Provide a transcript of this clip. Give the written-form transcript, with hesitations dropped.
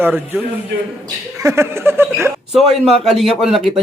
Arjun. So ayun mga kalingap, ano nakita